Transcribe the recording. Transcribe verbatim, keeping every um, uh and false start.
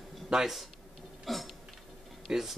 Nice. Wie ist es?